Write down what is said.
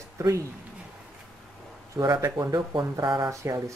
3. Juara taekwondo kontra rasialis.